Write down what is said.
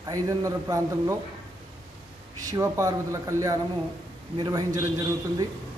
5:30 ప్రాంతంలో శివపార్వతుల కళ్యాణము నిర్వహించడం జరుగుతుంది.